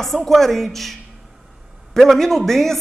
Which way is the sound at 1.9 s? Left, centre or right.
Centre.